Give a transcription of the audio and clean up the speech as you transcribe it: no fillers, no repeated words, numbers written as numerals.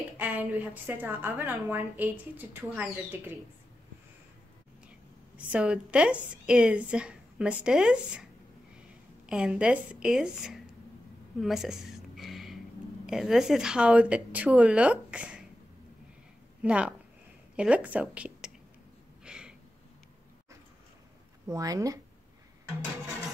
And we have to set our oven on 180 to 200 degrees. So this is Mr.'s and this is Mrs. And this is how the two look. Now, it looks so cute. 1.